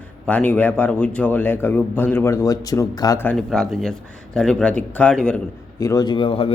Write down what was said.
పని, వ్యాపార, ఉద్యోగం లేక ఇబ్బందులు పడుతూ వచ్చును గాక అని ప్రార్థన చేస్తాం తండ్రి. ప్రతి కాడి వరకు ఈరోజు వివాహ.